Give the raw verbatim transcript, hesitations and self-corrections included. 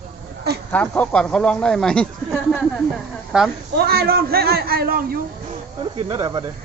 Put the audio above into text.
ถามเขาก่อนเขาร้องได้ไหม ถาม โอ้ไอลองเคยไอไอลองอยู่ มันขึ้นแล้วแต่ประเดี๋ยว